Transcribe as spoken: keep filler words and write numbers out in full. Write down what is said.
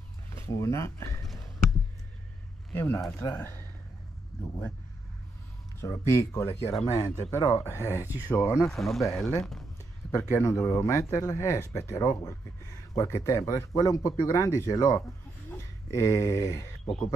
Una e un'altra, due. Sono piccole chiaramente, però eh, ci sono, sono belle. Perché non dovevo metterle? Eh, aspetterò qualche, qualche tempo. Adesso quelle un po' più grandi ce l'ho, e poco.